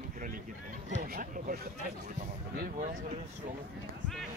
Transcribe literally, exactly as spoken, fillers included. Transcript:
Du, hvordan skal du slå ned?